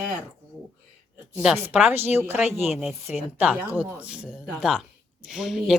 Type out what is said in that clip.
Церкву. Да, Це справжній українець він, так, прямо, от, да. да. Вони.